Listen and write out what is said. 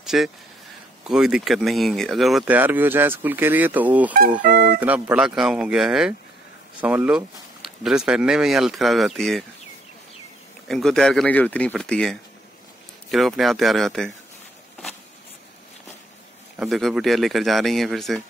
बच्चे कोई दिक्कत नहीं है। अगर वो तैयार भी हो जाए स्कूल के लिए तो ओ हो हो, इतना बड़ा काम हो गया है, समझ लो ड्रेस पहनने में ही हालत खराब हो जाती है। इनको तैयार करने की जरूरत ही नहीं पड़ती है, ये लोग अपने आप तैयार हो जाते हैं। अब देखो बिटिया लेकर जा रही है फिर से।